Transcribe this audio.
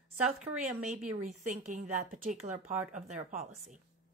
South Korea may be rethinking that particular part of their policy.